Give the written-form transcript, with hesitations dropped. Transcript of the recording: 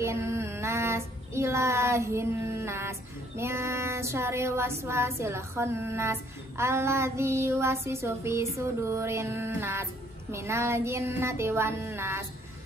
Nas, ilahin nas, min syarril waswasil khannas, alladzi yuwaswisu fi sudurin nas, minal jinnati wan nas.